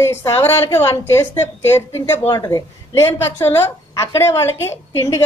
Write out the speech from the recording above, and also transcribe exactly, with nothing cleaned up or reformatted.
స్థావరాలకి వాళ్ళని చేస్తే చేర్పింటే బాగుంటది. లేని పక్షంలో అక్కడే వాళ్ళకి తిండి.